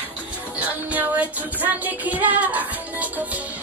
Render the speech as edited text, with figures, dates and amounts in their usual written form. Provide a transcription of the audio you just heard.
Nonya we tutandikira.